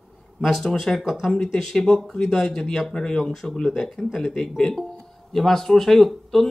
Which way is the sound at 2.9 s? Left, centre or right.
Centre.